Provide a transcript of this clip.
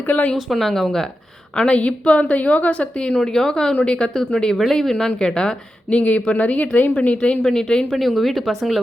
இதுக்கெல்லாம் யூஸ் பண்ணாங்க அவங்க. ஆனால் இப்போ அந்த யோகா சக்தியினுடைய யோகாவினுடைய கற்றுக்கிறதுனுடைய விளைவு என்னான்னு கேட்டால், நீங்கள் இப்போ நிறைய ட்ரெயின் பண்ணி ட்ரெயின் பண்ணி ட்ரெயின் பண்ணி உங்கள் வீட்டு பசங்களை.